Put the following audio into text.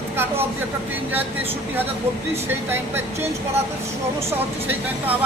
কাটোয়া অবধি একটা ট্রেন যায় 63,032, সেই টাইমটা চেঞ্জ করাতে সমস্যা হচ্ছে, সেই টাইমটা আবার।